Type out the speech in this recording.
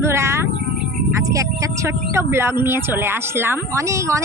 বন্ধুরা, আজকে একটা ছোট্ট ব্লগ নিয়ে চলে আসলাম। অনেক অনেক।